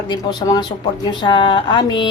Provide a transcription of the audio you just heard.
Din po sa mga support nyo sa amin.